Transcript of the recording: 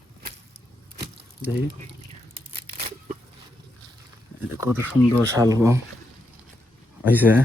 দেখি এটা কত সুন্দর শালগম হয়েছে।